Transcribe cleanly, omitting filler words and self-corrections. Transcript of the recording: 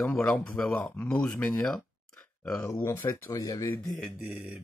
Voilà, on pouvait avoir Mouse Mania, où en fait il y avait des